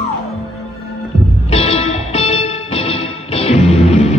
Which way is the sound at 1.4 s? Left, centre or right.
Centre.